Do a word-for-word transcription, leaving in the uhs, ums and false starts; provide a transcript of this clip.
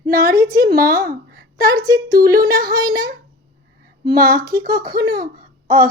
নারী যে মা, তার যে তুলনা হয় না। মা কি কখনো?